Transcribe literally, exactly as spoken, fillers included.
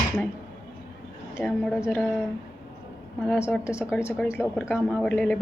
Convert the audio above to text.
नाही. त्यामुळं जरा मला असं वाटतं सकाळी सकाळीच लवकर काम आवरलेले.